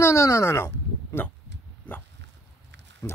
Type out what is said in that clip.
No, no, no, no, no. No. No. No.